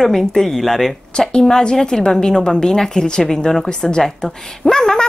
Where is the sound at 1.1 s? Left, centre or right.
Left.